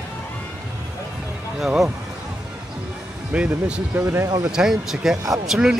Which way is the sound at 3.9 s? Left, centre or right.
Right.